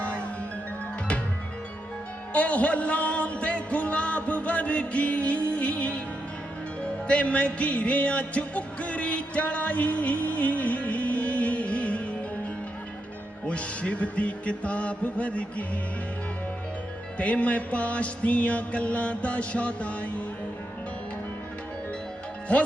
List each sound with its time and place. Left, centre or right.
2.3 s music: left
13.5 s music: left
17.2 s music: left